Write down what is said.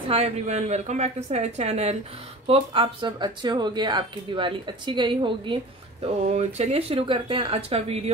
Hi everyone, welcome back to Sahaj channel. Hope आप सब अच्छे होंगे, आपकी दिवाली अच्छी गई होगी। तो चलिए शुरू करते हैं आज का वीडियो।